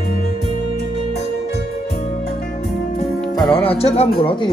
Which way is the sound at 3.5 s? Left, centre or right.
Left.